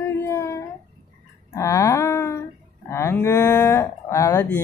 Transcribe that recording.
Ang.